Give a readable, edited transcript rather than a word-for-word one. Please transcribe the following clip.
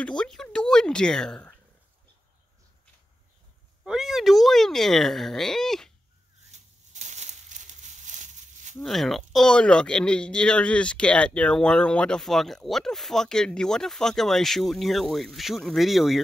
What are you doing there? What are you doing there, eh? I don't know. Oh, look, and there's this cat there wondering what the fuck am I shooting here? Shooting video here.